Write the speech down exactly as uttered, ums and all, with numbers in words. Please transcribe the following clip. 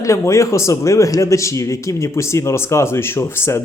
Для моїх особливих глядачів, які мені постійно розказують, що все.